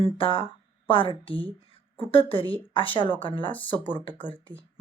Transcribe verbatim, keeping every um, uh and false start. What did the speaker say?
जनता party कुठंतरी अशा लोकांना सपोर्ट करते.